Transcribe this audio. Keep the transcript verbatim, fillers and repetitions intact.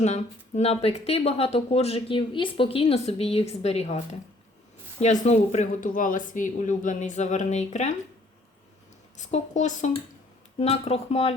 Напекти багато коржиків і спокійно собі їх зберігати. Я знову приготувала свій улюблений заварний крем з кокосом на крохмаль.